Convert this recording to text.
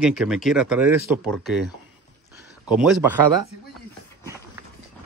Alguien que me quiera traer esto porque como es bajada.